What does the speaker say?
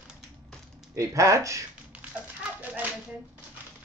A patch. A patch of Edmonton.